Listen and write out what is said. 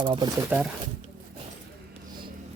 પડશે તાર.